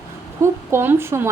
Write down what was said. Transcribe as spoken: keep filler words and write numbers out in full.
খুব কম সময়।